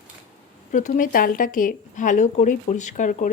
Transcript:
প্রথমে তালটাকে ভালো করে পরিষ্কার করে।